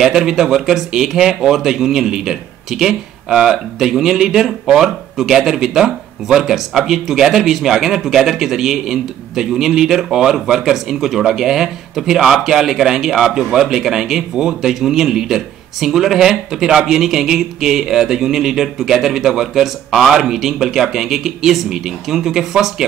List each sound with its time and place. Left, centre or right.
0.0 s speech: centre